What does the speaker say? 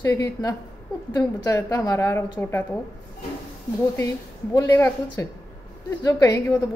से ही इतना उधम मचा देता हमारा आरव छोटा तो बहुत ही बोलेगा कुछ, जो कहेंगे वो तो।